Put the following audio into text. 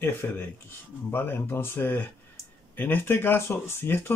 F de x, ¿vale? Entonces, en este caso, si esto